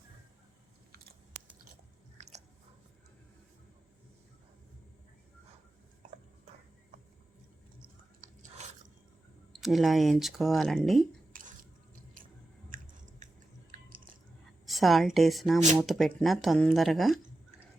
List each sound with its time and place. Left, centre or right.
2.1 s biting: right
8.2 s biting: right
9.5 s speech: centre
12.7 s chewing: right
14.7 s speech: centre